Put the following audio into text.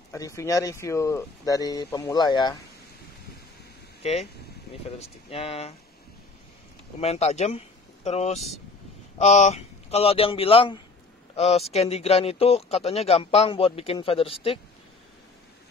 Reviewnya review dari pemula ya. Oke, ini feather sticknya lumayan tajam. Terus kalau ada yang bilang Scandi Grind itu katanya gampang buat bikin feather stick.